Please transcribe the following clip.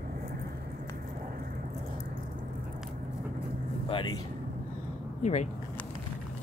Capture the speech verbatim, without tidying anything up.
Buddy. You ready?